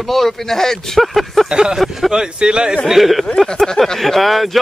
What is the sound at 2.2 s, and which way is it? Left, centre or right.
Speech, right.